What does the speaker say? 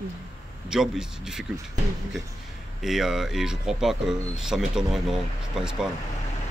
Job is difficult. Ok. Et je crois pas que ça m'étonnerait, non, je pense pas. Non.